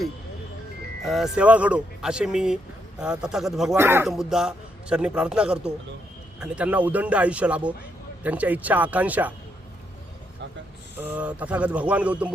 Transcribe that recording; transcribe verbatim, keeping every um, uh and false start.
अ, सेवा घडो अशी मी अ, तथागत भगवान गौतम बुद्धा चरणी प्रार्थना करतो आणि त्यांना उदंड आयुष्य लाभो. त्यांच्या इच्छा आकांक्षा अ, तथागत भगवान गौतम.